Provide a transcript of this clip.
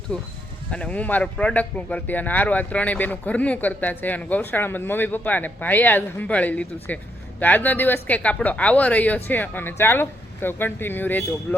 અને હું મારું પ્રોડક્ટનું કરતી અને આરો આ ત્રણેય બેનું ઘરનું કરતા છે અને ગૌશાળામાં મમ્મી પપ્પા અને ભાઈએ આજ સંભાળી લીધું છે. તો આજનો દિવસ કંઈક આપણો આવો રહ્યો છે અને ચાલો તો કન્ટિન્યુ રહેજો.